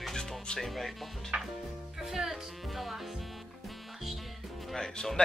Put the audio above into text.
You just don't seem right bothered. Preferred the last one last year. Right, so next.